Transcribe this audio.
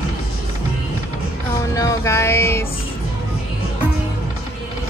Oh no, guys.